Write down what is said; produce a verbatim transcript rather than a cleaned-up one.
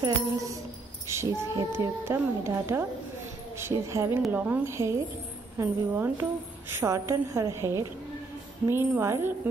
Friends, she is Hetuyukta, my daughter. She is having long hair and we want to shorten her hair. Meanwhile,